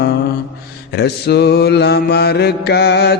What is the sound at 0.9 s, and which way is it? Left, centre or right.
Mantra, left.